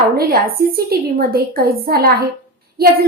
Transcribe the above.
लावलेल्या सीसीटीव्ही मध्ये कैद झाला आहे. यातील.